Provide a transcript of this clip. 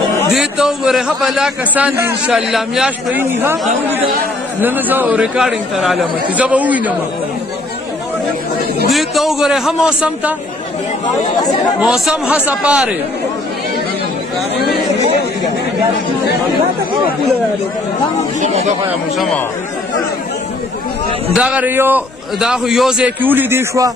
دې ته وګورئ، ښه بلا کسان دي، انشاءالله میاشت به وي. ها، نن زه ریکارډینګ ته رالم چې زه به ووینم. دې ته وګورئ، ښه موسم ته، موسم ښه سپاره. دغه یو دا خو یو ځای کې ولیدې شوه.